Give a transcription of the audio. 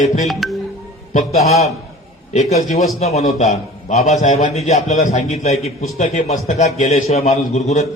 April फक्त हा एकच दिवस न मनवता बाबासाहेबांनी जे आपल्याला सांगितलंय की पुस्तक हे मस्तकात गेल्याशिवाय माणूस गुरगुरत.